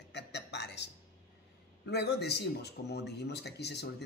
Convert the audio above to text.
¿Qué te parece? Luego decimos, como dijimos que aquí se sobreentiende.